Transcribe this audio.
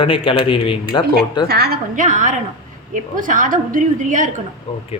உடனே கிளறிடுவீங்களா போட்டு? சாதம் கொஞ்சம் ஆறணும். எப்போ சாதம் உதிரி உதிரியாக இருக்கணும். ஓகே.